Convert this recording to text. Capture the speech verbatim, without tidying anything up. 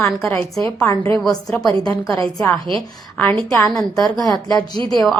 करायचे, पांढरे वस्त्र परिधान करायचे आहे आणि त्यानंतर घरातल्या जी देव.